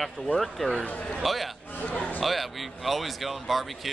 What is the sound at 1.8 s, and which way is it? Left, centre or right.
Speech, left.